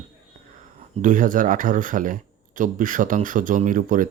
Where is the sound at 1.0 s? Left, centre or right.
Right.